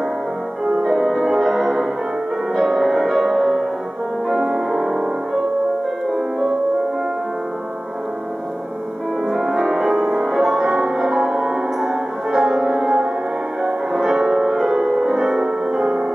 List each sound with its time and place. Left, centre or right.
0.7 s music: centre
9.3 s music: centre